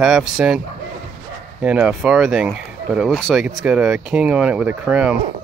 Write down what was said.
Half cent and a farthing, but it looks like it's got a king on it with a crown.